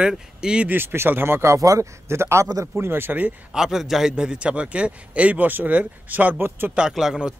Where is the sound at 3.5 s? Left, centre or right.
Centre; by 6.7 s right.